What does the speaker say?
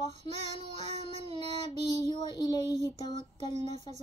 الرحمن آمنا به وإليه توكلنا.